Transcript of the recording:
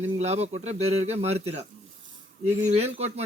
ನಿಮ್ಗೆ ಲಾಭ ಕೊಟ್ಟರೆ ಬೇರೆಯವ್ರಿಗೆ ಮಾರ್ತೀರಾ. ಈಗ ನೀವೇನು ಕೋಟ್.